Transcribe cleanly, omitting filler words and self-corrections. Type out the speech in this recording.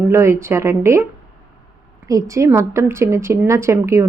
లో ఇచ్చారండి. ఇచ్చి మొత్తం చిన్న చిన్న చెమ్కి.